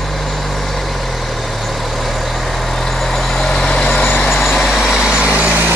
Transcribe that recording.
(no speech)